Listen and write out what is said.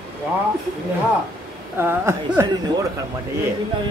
હા, એટલે હા. એ શરીરની ઓળખાણ માટે એ.